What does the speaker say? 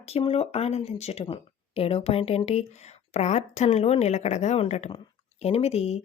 వాక్యంలో ఆనందించటము. ఏడవ పాయింట్ ఏంటి? ప్రార్థనలో నిలకడగా ఉండటము. 8.